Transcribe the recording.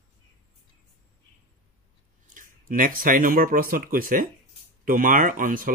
Next 4 number প্ৰশ্নত কৈছে, তোমাৰ অঞ্চলত।